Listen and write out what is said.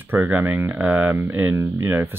Programming in, you know, for